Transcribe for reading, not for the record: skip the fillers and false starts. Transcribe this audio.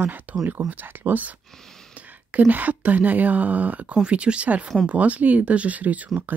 نحطهم لكم تحت الوصف. كنحط هنايا confiture تاع الفرومبواز اللي déjà شريته من.